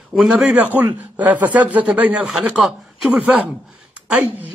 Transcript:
والنبي بيقول فساد ذات البين الحالقة. شوف الفهم. أي.